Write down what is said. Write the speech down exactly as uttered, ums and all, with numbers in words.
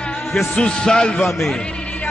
Jesús, sálvame.